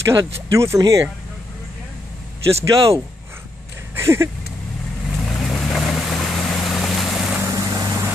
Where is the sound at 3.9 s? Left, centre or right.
Right.